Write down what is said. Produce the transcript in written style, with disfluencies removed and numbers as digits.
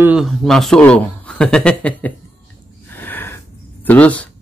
Masuk loh. Terus.